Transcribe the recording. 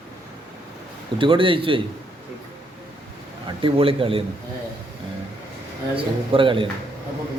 കുറ്റിക്കോട് ജയിച്ചു. അടിപൊളി കളിയെന്ന്, സൂപ്പർ കളിയെന്ന്.